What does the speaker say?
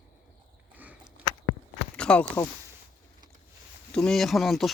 খাও খাও, তুমি এখন অন্ত।